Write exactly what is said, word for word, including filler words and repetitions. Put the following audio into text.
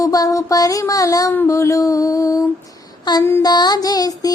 బహు పరిమళంబులు అందాజేసి.